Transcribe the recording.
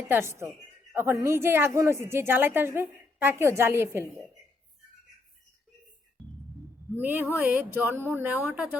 আসতো, তখন নিজেই আগুন হয়েছে, যে জ্বালাইতে আসবে তাকেও জ্বালিয়ে ফেলবে। মেয়ে হয়ে জন্ম নেওয়াটা।